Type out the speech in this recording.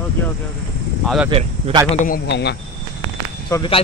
Okay okay okay. आ जाओ फिर विकास को तो मैं घुमाऊंगा। तो विकास।